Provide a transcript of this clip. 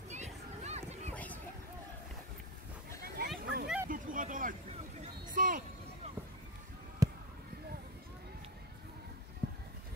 Deux pour Anderlecht. Centre.